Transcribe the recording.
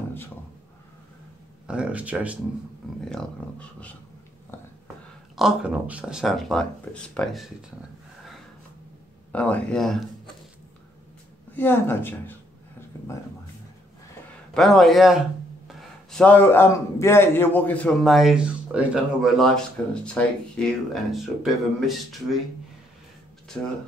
At all. I think it was Jason and the Argonauts or something like that. Argonauts, that sounds like a bit spacey, doesn't it? Anyway, yeah. Yeah, I know Jason. He's a good mate of mine. But anyway, yeah. So, yeah, you're walking through a maze, and you don't know where life's going to take you, and it's a bit of a mystery to